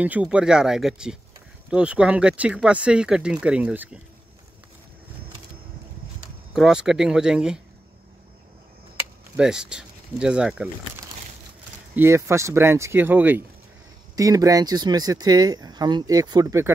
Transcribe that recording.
Inch ऊपर जा रहा है गच्ची, तो उसको हम गच्ची के पास से ही कटिंग करेंगे, उसकी क्रॉस कटिंग हो जाएंगी। बेस्ट, जज़ाकल्लाह। ये फर्स्ट ब्रांच की हो गई। 3 ब्रांच इसमें से थे, हम 1 फुट पे कट।